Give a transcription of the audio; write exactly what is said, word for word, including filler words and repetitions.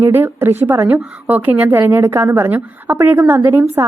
പിന്നീട് ഋഷി പറഞ്ഞു, ഓക്കെ ഞാൻ തിരഞ്ഞെടുക്കാമെന്ന് പറഞ്ഞു. അപ്പോഴേക്കും നന്ദനയും.